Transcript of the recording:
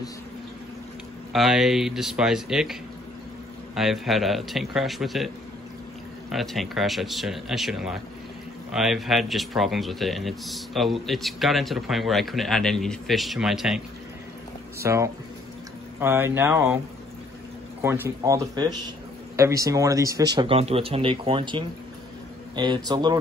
I despise ick. I've had a tank crash with it. Not a tank crash, I shouldn't lie. I've had just problems with it, and it's gotten to the point where I couldn't add any fish to my tank. So I now quarantine all the fish. Every single one of these fish have gone through a 10-day quarantine. It's a little